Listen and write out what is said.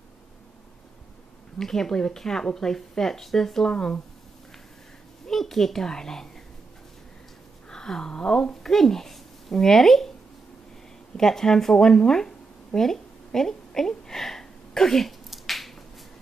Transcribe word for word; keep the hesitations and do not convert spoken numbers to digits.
I can't believe a cat will play fetch this long. Thank you, darling. Oh, goodness. Ready? You got time for one more? Ready? Ready? Ready? Go get it.